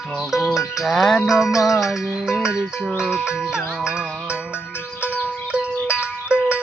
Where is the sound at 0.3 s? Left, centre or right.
Centre.